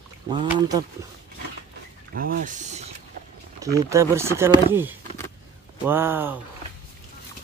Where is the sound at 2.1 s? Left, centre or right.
Right.